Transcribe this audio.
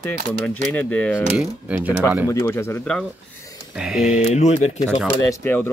Contro Unchained. Sì, in generale. Per qualche motivo Cesare Drago. E lui perché soffre Despia.